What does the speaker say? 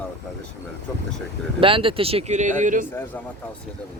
Sağ ol kardeşim benim. Çok teşekkür ediyorum. Ben de teşekkür ediyorum. Herkese her zaman tavsiyede bulunuyorum.